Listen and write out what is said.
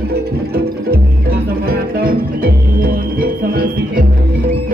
Mas operator nyuwun isolasi.